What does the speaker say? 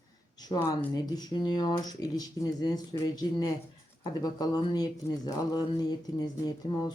Şu an ne düşünüyor? İlişkinizin süreci ne? Hadi bakalım, niyetinizi alın. Niyetiniz niyetim olsun.